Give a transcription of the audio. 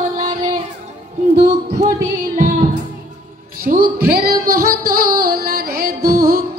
বদলারে দুঃখ দিলাম, সুখের বদলারে দুঃখ।